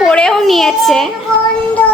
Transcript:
পরেও নিয়েছে।